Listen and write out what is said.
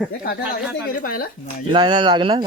नाही नाही लागणार.